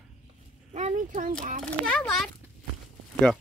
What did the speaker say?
Let me turn Daddy. Go.